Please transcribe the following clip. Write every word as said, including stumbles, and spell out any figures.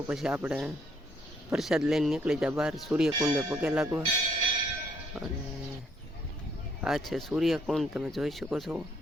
પછી આપણે પ્રસાદ લઈને નીકળી જા બહાર સૂર્યકુંડે પગે લાગવા. અને આ છે સૂર્યકુંડ, તમે જોઈ શકો છો.